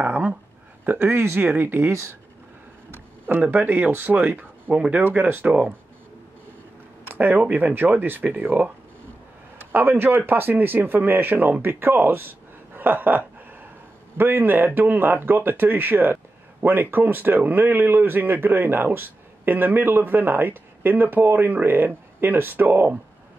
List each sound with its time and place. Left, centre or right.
0.0 s speech: right
3.3 s speech: right
4.7 s speech: centre
5.0 s speech: right
7.1 s speech: right
9.7 s speech: right